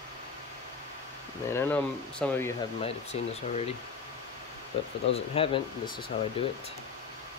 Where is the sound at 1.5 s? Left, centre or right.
Centre.